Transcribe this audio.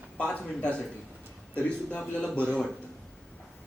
5 मिनिटासाठी तरी सुद्धा आपल्याला बरं वाटतं.